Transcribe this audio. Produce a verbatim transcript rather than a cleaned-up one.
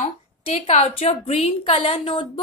Take out your green color notebook.